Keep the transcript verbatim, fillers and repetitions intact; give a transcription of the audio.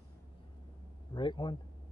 Right one.